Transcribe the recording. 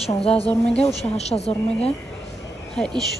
16 000 мега, уша 8000 мега. Хай, иш.